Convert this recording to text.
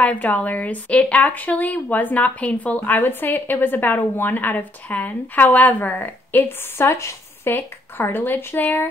$5. It actually was not painful. I would say it was about a 1 out of 10. However, it's such thick cartilage there.